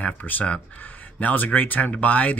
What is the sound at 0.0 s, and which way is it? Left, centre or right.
Speech, left.